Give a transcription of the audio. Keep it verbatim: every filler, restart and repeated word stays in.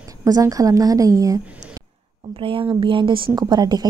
मोजां खालामना होदों इयो। ओमफ्राय आङो बिहाइन्ड दा सिनखौ बारा देखाय।